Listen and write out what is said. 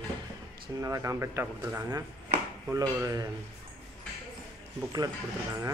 சின்னதாக காம்பேக்டாக கொடுத்துருக்காங்க. உள்ள ஒரு புக்லெட் கொடுத்துருக்காங்க.